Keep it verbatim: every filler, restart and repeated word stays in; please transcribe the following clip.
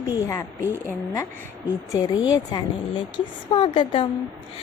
Be happy എന്ന ഈ ചെറിയ ചാനലിലേക്ക് സ്വാഗതം.